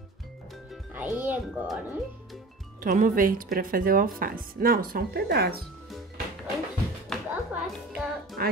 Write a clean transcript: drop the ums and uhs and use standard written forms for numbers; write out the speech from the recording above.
Aí agora. Toma o verde pra fazer o alface. Não, só um pedaço. O alface tá...